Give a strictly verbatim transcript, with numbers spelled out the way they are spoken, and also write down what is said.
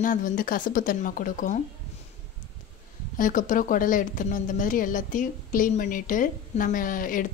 அது வந்து கசப்புத்தன்மை கொடுக்கும். அதுக்கப்புறம் குடலை எடுத்துடணும். இந்த மாதிரி எல்லாத்தையும் க்ளீன் பண்ணிவிட்டு நம்ம எடுத்து.